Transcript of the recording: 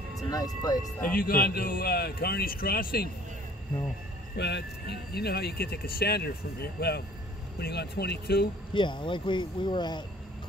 It's a nice place, though. Have you gone to Carney's Crossing? No. Well, you know how you get to Cassandra from here. Well, when you go on 22? Yeah, like we were at